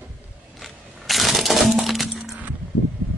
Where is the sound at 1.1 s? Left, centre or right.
Centre.